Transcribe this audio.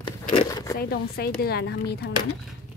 ไส้ดงไส้เดือนนะคะมีทั้งนั้น